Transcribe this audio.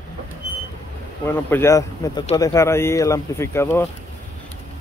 Bueno, pues ya me tocó dejar ahí el amplificador.